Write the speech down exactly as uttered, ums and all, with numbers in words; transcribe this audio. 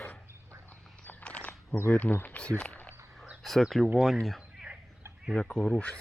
Видно всі, все клювання, як ворушиться.